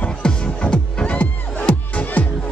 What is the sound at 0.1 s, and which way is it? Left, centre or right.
Music, centre.